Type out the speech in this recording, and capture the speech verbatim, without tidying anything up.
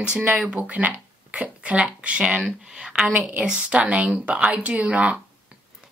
To Noble Connect collection, and it is stunning, but I do not.